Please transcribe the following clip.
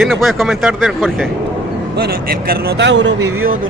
¿Qué nos puedes comentar del Jorge? Bueno, el Carnotauro vivió